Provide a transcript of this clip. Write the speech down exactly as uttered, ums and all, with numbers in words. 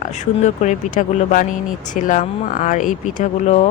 সুন্দর করে পিঠাগুলো বানিয়ে নিচ্ছিলাম। আর এই পিঠাগুলো।